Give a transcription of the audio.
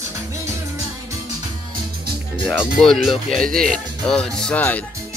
It's a good look, you see it? Outside.